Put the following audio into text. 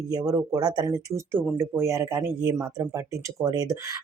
ఎవరు కూడా తనను చూస్తూ ఉండిపోయారు కానీ ఏమాత్రం పట్టించుకోలేదు.